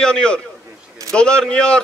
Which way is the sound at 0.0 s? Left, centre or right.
Centre.